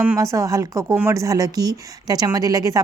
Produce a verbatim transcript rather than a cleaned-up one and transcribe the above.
असं हलकं कोमट झालं की त्याच्यामध्ये लगेच.